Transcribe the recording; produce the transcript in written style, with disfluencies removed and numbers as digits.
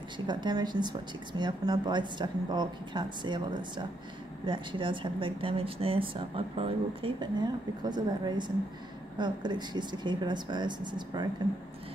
Actually got damaged, and what ticks me off when I buy stuff in bulk, you can't see a lot of the stuff. It actually does have leg damage there, so I probably will keep it now because of that reason. Well, good excuse to keep it, I suppose, since it's broken.